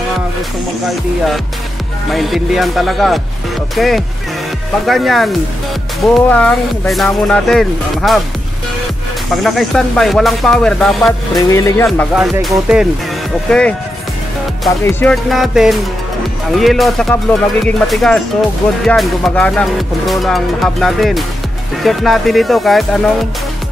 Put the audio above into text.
Mga gustong magka-idea, maintindihan talaga. Okay. Pag ganyan, buo ang dynamo natin, ang hub. Pag naka-standby, walang power, dapat freewheeling yan, magaan siya ikutin. Okay. Pag i-short natin, ang yellow at saka blue magiging matigas. So good yan, gumagana ang control ng hub natin. I-short natin ito kahit anong